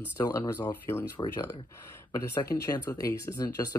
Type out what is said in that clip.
And still unresolved feelings for each other. But a second chance with Ace isn't just